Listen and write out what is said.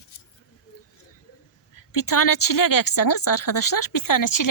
Bir tane çilek ekseniz arkadaşlar, bir tane çilek.